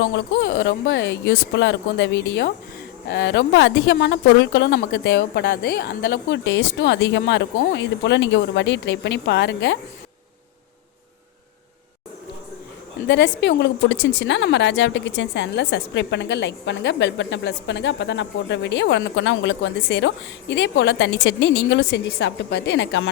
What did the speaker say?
உங்களுக்கும் ரொம்ப யூஸ்ஃபுல்லாக இருக்கும் இந்த வீடியோ. ரொம்ப அதிகமான பொருட்களும் நமக்கு தேவைப்படாது, அந்தளவுக்கு டேஸ்ட்டும் அதிகமாக இருக்கும். இது போல் நீங்கள் ஒரு வாட்டி ட்ரை பண்ணி பாருங்கள். இந்த ரெசிபி உங்களுக்கு பிடிச்சிருந்துச்சின்னா நம்ம ராஜா வீட்டு கிச்சன் சேனலை சப்ஸ்கிரைப் பண்ணுங்கள், லைக் பண்ணுங்கள், பெல் பட்டனை ப்ரெஸ் பண்ணுங்கள். அப்போ தான் நான் போடுற வீடியோ உடனுக்குடனே உங்களுக்கு வந்து சேரும். இதே போல் தண்ணி சட்னி நீங்களும் செஞ்சு சாப்பிட்டு பார்த்து எனக்கு கமெண்ட்.